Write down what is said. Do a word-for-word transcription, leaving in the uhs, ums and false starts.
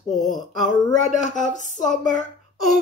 all. I'd rather have summer.